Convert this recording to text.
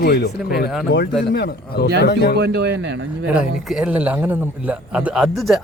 സിനിമയാണ്. ക്വാളിറ്റി സിനിമയാണ്. ഞാൻ 2.0 തന്നെയാണ് ഇനി. എടാ, എനിക്ക് അല്ലല്ല, അങ്ങനെയൊന്നും ഇല്ല. അത്.